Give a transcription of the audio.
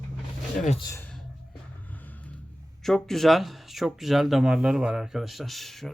Evet. Çok güzel, çok güzel damarları var arkadaşlar. Şöyle.